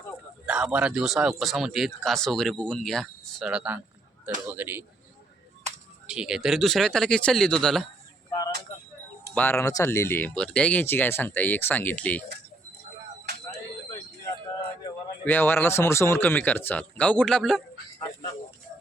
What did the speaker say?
10-12 दिवस आहे कसा म्हणते. कास वगैरे बघून घ्या, सडात अंतर वगैरे ठीक आहे. तरी दुसऱ्या त्याला किती चालली दुधाला? 12नं चाललेली आहे. बरं, द्या घ्यायची काय सांगताय? एक सांगितली. व्यवहाराला समोर समोर कमी करचाल. गाव कुठलं आपलं?